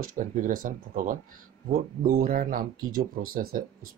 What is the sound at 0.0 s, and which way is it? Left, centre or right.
Speech, right.